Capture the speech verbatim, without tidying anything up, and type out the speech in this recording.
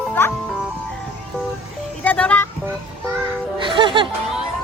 이제 놀아.